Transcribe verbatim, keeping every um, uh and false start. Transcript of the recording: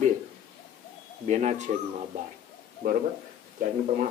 બે, બેના છેદમાં બાર, બરોબર? ત્યાગનું પ્રમાણ.